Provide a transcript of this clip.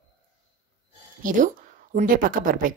ಇದು ಉಂಡೆ ಪಾಕ ಬರಬೇಕು.